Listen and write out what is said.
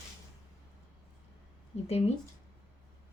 इथे मी.